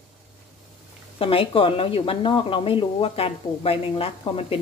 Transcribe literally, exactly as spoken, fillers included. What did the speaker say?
สมัยก่อนเราอยู่บ้านนอกเราไม่รู้ว่าการปลูกใบแมงลักพอมันเป็น